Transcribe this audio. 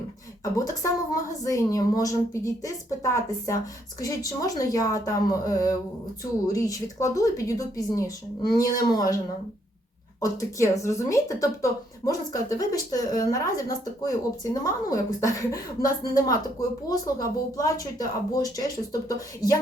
Або так само в магазині можемо підійти, спитатися: скажіть, чи можна я там цю річ відкладу і підійду пізніше? Ні, не можна. От таке, зрозумієте? Тобто можна сказати: вибачте, наразі в нас такої опції нема, ну якось так, у нас нема такої послуги, або оплачуйте, або ще щось. Тобто я